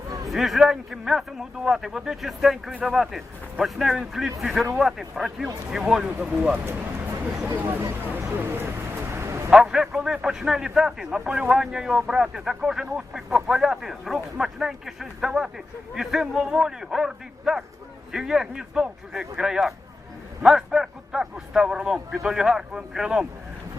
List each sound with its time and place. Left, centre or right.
0.3 s a man's voice: centre
6.0 s speech: centre
7.3 s speech: centre
7.5 s speech: right
8.4 s a sound: right
9.5 s speech: centre